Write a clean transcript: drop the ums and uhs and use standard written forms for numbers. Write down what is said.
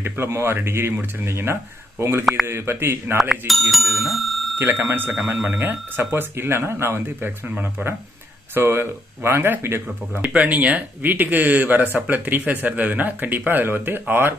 Diploma R degree முடிச்சிருந்தீங்கன்னா உங்களுக்கு இது பற்றி நாலேஜ் இருந்ததுன்னா கீழே கமெண்ட்ஸில் கமெண்ட் பண்ணுங்கள். சப்போஸ் இல்லைன்னா நான் வந்து இப்போ எக்ஸ்பிளைன் பண்ண போகிறேன். ஸோ வாங்க வீடியோக்குள்ளே போகலாம். இப்போ நீங்கள் வீட்டுக்கு வர சப்ளை 3 ஃபேஸ் இருந்ததுன்னா கண்டிப்பாக அதில் வந்து R.